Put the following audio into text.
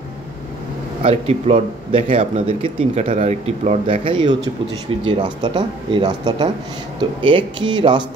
আরেকটি প্লট দেখায় আপনাদেরকে, 3 কাঠার আরেকটি প্লট দেখায়। এই হচ্ছে 25 ফিট যে রাস্তাটা, এই রাস্তাটা তো একই রাস্তা।